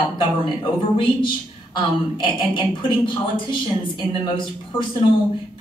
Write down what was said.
Government overreach, and putting politicians in the most personal,